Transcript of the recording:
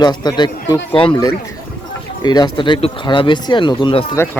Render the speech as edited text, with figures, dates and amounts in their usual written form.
রাস্তাটা একটু কম লেন্থ, এই রাস্তাটা একটু খাড়া বেশি, আর নতুন রাস্তাটা।